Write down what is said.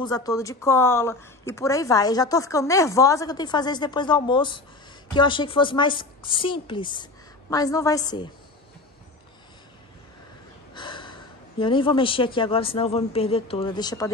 Usa todo de cola e por aí vai. Eu já tô ficando nervosa que eu tenho que fazer isso depois do almoço, que eu achei que fosse mais simples, mas não vai ser. E eu nem vou mexer aqui agora, senão eu vou me perder toda. Deixa pra